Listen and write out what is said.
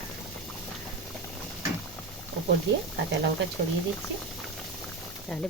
ওপর দিয়ে কাঁচা লঙ্কা ছড়িয়ে দিচ্ছি। তাহলে।